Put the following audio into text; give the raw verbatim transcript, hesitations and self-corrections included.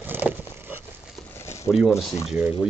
What do you want to see, Jared? What do